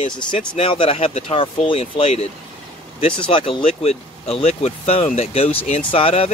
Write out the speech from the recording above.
Is since now that I have the tire fully inflated, this is like a liquid foam that goes inside of